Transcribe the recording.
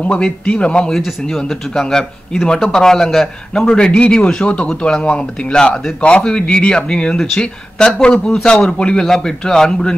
ரொம்பவே தீவிரமாக முயற்சி செஞ்சு வந்துட்டு இருக்காங்க. இது மட்டும் பரவாயில்லங்க, நம்மளோட டிடி ஒரு ஷோ தொகுத்து வழங்குவாங்க பார்த்தீங்களா, அது coffee with DD அப்படின்னு இருந்துச்சு. தற்போது புதுசாக ஒரு பொலிவு எல்லாம் பெற்று அன்புடன்